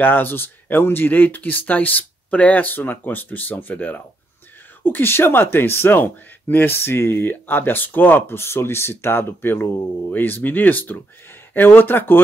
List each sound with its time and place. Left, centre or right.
0.0 s speech: left